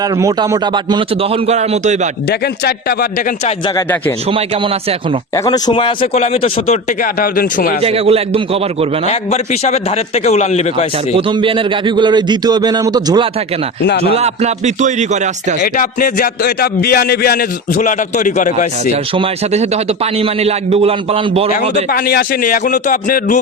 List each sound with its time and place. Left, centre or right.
0.2 s a man's voice: centre; by 2.0 s right
5.5 s speech: centre
7.0 s a man's voice: left
7.8 s a man's voice: right
9.0 s speech: left
11.3 s a man's voice: right
15.6 s a man's voice: left
19.1 s a man's voice: right
21.9 s a man's voice: left